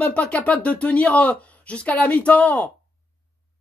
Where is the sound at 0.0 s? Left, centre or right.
Left.